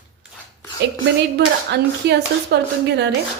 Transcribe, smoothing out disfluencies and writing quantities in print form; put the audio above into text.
1 मिनिटभर आणखी असंच परतून घेणार आहे.